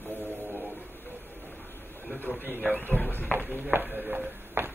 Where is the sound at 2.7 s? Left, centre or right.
Left.